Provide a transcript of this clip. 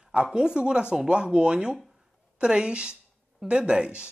A configuração do argônio, 3d10.